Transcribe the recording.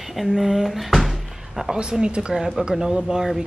And then I also need to grab a granola bar.